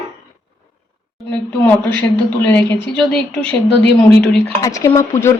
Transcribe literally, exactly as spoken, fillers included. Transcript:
একটু মটর সেদ্ধ তুলে রেখেছি, যদি একটু সেদ্ধ দিয়ে মুড়ি টুড়ি খাই। আজকে মা পুজোর।